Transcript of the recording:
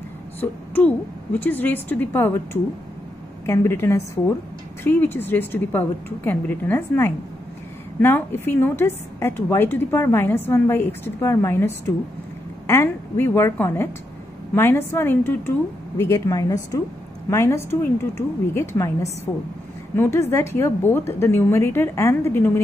So 2, which is raised to the power 2, can be written as 4, 3, which is raised to the power 2, can be written as 9. Now if we notice at y to the power minus 1 by x to the power minus 2 and we work on it, minus 1 into 2 we get minus 2, minus 2 into 2 we get minus 4. Notice that here both the numerator and the denominator